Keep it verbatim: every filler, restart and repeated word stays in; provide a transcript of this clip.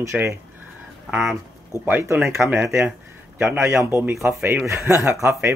Ntse à, cú bảy tôi này khám mẹ tiền cho nó dòng bộ mi coffee coffee.